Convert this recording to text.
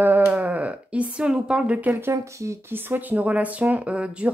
Ici, on nous parle de quelqu'un qui souhaite une relation durable.